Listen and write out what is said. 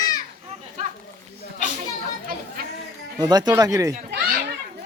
তো দায়িত্বটা কি রে?